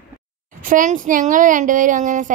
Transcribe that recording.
Friends, ഞങ്ങൾ രണ്ടുപേരും അങ്ങനെ.